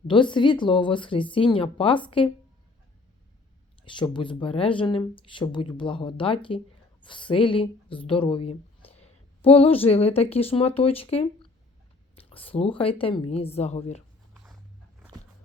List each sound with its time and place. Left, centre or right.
0.1 s speech: centre
3.8 s speech: centre